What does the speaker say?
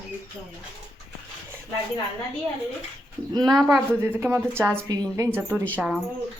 ના પાડતો હતી તો કે મારે તો ચા જ પીવી, કઈ જતો રહી શાળામાં.